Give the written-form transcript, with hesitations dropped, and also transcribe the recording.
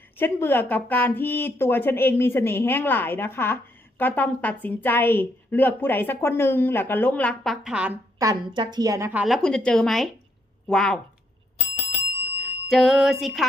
ฉันเบื่อกับการที่ตัวฉันเองมีเสน่ห์แฮงหลายนะคะ ก็ต้องตัดสินใจเลือกผู้ใดสักคนหนึ่งแล้วก็ลงหลักปักฐานกันจักเทื่อนะคะ แล้วคุณจะเจอไหม ว้าว เจอสิคะ